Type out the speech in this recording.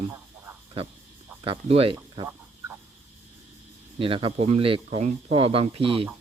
ครับ กลับด้วยครับ นี่แหละครับผมเลขของพ่อบางพี